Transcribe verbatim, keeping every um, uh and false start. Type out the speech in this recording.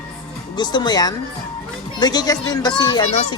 Gusto mo yan? Nagki-chess din ba si, ano, si